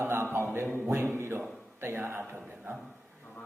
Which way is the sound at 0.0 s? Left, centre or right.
Right.